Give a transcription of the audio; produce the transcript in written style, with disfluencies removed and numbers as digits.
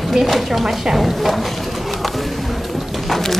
Give me a picture on my shelf.